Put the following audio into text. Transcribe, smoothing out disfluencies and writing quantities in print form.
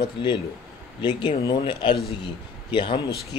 ले लो। लेकिन उन्होंने अर्ज़ की कि हम उसकी।